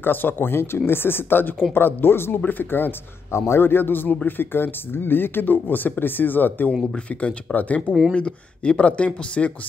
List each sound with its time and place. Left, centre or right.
0.0 s speech: left
2.6 s speech: left
3.4 s speech: left
7.2 s speech: left
8.1 s speech: left